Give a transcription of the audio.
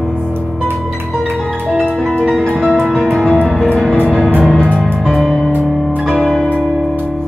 (no speech)